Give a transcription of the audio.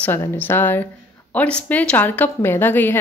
स्वादानुसार। और इसमें 4 कप मैदा गई है।